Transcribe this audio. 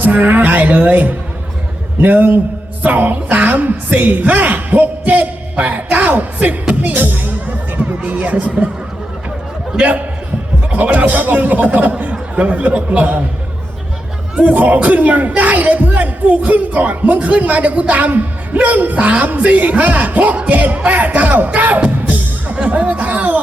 ช้า ได้เลย หนึ่ง สอง สาม สี่ ห้า หก เจ็ด แปด เก้า 10 นี่ไง 10อยู่ดีอ่ะ เดี๋ยว ขอเวลาแป๊บนึง เดี๋ยว กูขอขึ้นมั่ง ได้เลยเพื่อน กูขึ้นก่อน มึงขึ้นมาเดี๋ยวกูตาม หนึ่ง สาม สี่ ห้า หก เจ็ด แปด เก้า เก้า เฮ้ย เก้า